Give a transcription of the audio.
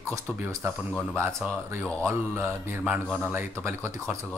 कस्तो व्यवस्थापन गर्नुभएको छ र यो हल निर्माण गर्नलाई तपाईँले कति खर्च?